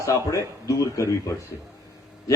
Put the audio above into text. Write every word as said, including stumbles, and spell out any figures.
આપણે દૂર કરવી પડશે.